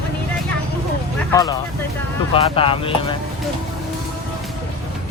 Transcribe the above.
วันนี้ได้ยังโอ้โห อ้อเหรอ ลูกค้าตามด้วยใช่ไหม